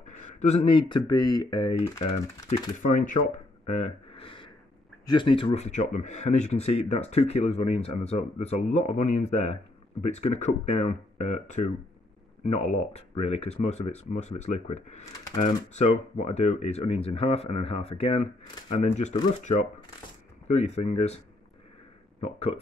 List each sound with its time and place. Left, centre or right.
0.0 s a sound: left
0.4 s speech: left
22.2 s speech: left